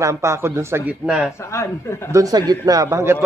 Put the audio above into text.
Rampa ako dun sa gitna. Saan? Dun sa gitna, hanggat